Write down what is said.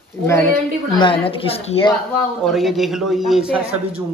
मेहनत किसकी है। और ये देख लो, ये सभी झूम।